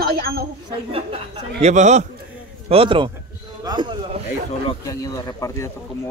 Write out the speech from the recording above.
No, ya no. ¿Qué pasó? ¿Otro? Ey, solo aquí han ido a repartir esto como.